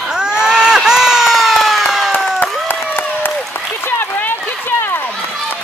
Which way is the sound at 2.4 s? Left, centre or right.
Left.